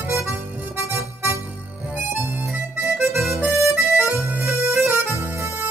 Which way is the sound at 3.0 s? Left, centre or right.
Right.